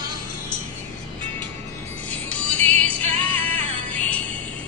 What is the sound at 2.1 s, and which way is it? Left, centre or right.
Music, centre.